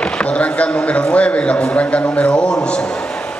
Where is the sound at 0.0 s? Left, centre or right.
Centre.